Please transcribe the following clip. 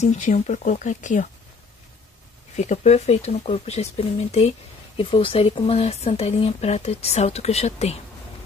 Cintinho pra colocar aqui, ó. Fica perfeito no corpo, já experimentei. E vou usar ele com uma sandalinha prata de salto que eu já tenho.